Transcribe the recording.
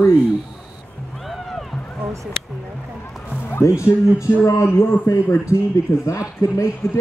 Make sure you cheer on your favorite team because that could make the difference.